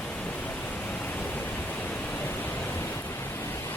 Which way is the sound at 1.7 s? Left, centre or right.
Left.